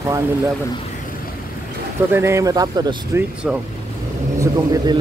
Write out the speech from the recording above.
Prime 11. So they name it after the street, so Sukhumvit.